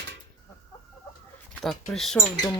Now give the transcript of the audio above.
Так, прийшов до.